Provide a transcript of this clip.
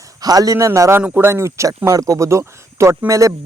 ಹಾಲಿನ ನರನೂ ಕೂಡ ನೀವು ಚೆಕ್ ಮಾಡ್ಕೋಬೋದು. ತೊಟ್ಟ ಮೇಲೆ.